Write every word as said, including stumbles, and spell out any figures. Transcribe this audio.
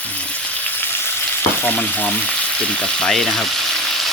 พอมันหอมเป็นกระใสนะครับ